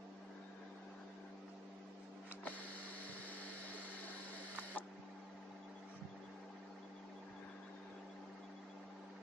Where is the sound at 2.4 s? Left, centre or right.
Left.